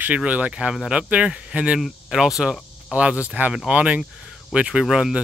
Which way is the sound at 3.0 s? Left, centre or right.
Right.